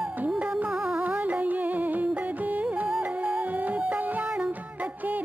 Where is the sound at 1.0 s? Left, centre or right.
Right.